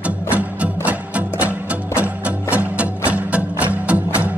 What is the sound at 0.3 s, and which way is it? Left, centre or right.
Music, right.